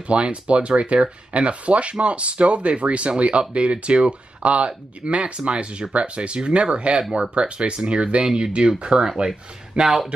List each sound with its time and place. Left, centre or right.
0.0 s speech: right
9.8 s speech: right